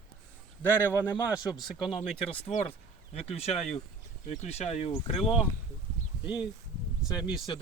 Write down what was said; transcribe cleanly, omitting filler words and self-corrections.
Дерева нема, щоб зекономити раствор, виключаю крило і це місце.